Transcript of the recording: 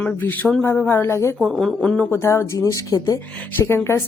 আমার ভীষণভাবে ভালো লাগে অন্য কোথাও জিনিস খেতে, সেখানকার।